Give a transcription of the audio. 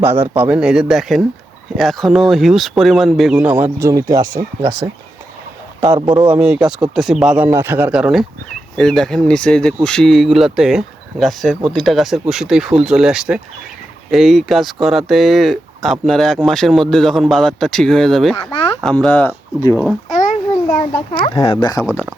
বাজার পাবেন। এই যে দেখেন, এখনও হিউজ পরিমাণ বেগুন আমার জমিতে আছে গাছে, তারপরেও আমি এই কাজ করতেছি বাজার না থাকার কারণে। এই যে দেখেন, নিচে এই যে কুশিগুলাতে গাছের প্রতিটা গাছের কুশিতেই ফুল চলে আসছে। এই কাজ করাতে আপনার এক মাসের মধ্যে যখন বাজারটা ঠিক হয়ে যাবে আমরা, জি বাবা, হ্যাঁ দেখাবো, দাঁড়াও।